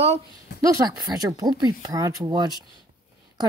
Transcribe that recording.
Looks like Professor Poopypants was.